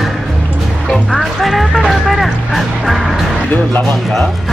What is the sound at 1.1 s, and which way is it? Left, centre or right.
Speech, centre.